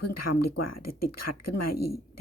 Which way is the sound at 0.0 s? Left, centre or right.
Left.